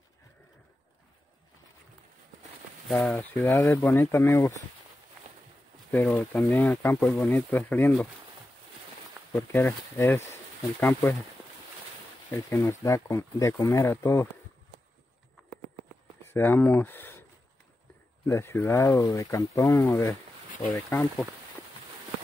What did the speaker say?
La ciudad es bonita, amigos, pero también el campo es bonito, es lindo, porque el campo es el que nos da de comer a todos, seamos de ciudad o de cantón o de campo.